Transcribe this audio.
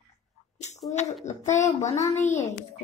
इसको यार लगता है ये बना नहीं है। इसको।